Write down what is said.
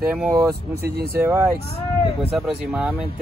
Tenemos un Sillín C-Bikes que cuesta aproximadamente